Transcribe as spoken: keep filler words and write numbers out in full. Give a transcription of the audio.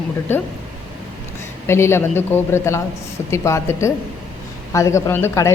கும்பிட்டுட்டு வெளியில் வந்து கோபுரத்தெல்லாம் சுற்றி பார்த்துட்டு அதுக்கப்புறம் வந்து கடை.